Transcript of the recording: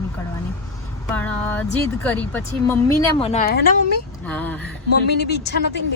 નીકળવાની, પણ જીદ કરી, પછી મમ્મીને મનાય, હે ને મમ્મી? હા. મમ્મીની બી ઈચ્છા નથી ને.